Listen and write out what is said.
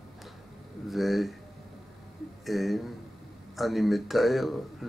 ואני מתאר.